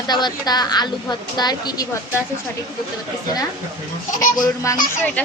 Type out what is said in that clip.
আদা ভর্তা, আলু ভর্তা, আর কি কি ভর্তা আছে সঠিক বলতে পারতেছি না। গরুর মাংস, এটা।